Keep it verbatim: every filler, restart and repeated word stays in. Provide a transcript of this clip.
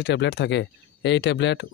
Tablet থাকে। এই tablet.